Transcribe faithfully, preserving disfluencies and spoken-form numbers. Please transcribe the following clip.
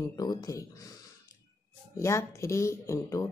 Into three या three into.